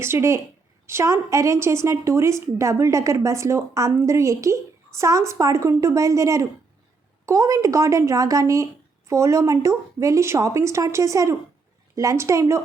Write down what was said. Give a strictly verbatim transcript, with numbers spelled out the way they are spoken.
Next day Shan arrange చేసిన tourist double decker బస్లో అందరూ ఎక్కి సాంగ్స్ పాడుకుంటూ బయలుదేరారు. కోవెంట్ గార్డెన్ రాగానే పోలోమంటూ వెళ్ళి షాపింగ్ స్టార్ట్ చేశారు. లంచ్ టైంలో.